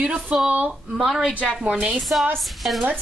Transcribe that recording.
Beautiful Monterey Jack Mornay sauce, and let's